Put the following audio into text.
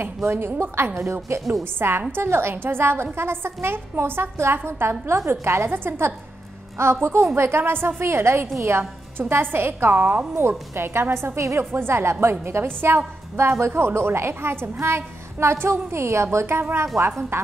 Với những bức ảnh ở điều kiện đủ sáng, chất lượng ảnh cho ra vẫn khá là sắc nét, màu sắc từ iPhone 8 Plus được cái là rất chân thật. Cuối cùng về camera selfie ở đây thì chúng ta sẽ có một cái camera selfie với độ phân giải là 7 megapixel và với khẩu độ là f2.2. Nói chung thì với camera của iPhone 8.